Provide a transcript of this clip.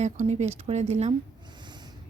এখনই পেস্ট করে দিলাম।